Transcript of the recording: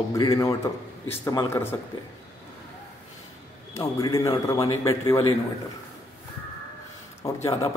Grid inverter इस्तेमाल कर सकते हैं। Off grid inverter माने बैटरी वाले इन्वर्टर। और ज़्यादा।